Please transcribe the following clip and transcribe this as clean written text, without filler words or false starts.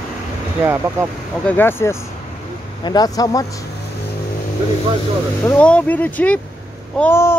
Yeah, back up. Okay, gracias. And that's how much? $25. Oh, very cheap. Oh.